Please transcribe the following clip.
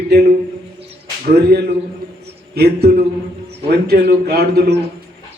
బిడ్డలు, గొర్రెలు, ఎద్దులు, ఒంటెలు, గాడిదలు.